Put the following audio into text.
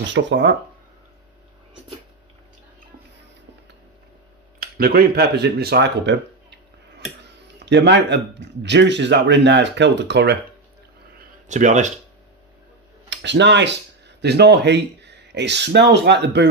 And stuff like that. The green peppers in recycle bin. The amount of juices that were in there has killed the curry, to be honest. It's nice. There's no heat. It smells like the